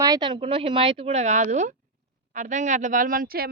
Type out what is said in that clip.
హిమాయత్ అనుకున్నాం, హిమాయత్ కూడా కాదు, అర్థం కావట్లేదు. వాళ్ళు మన.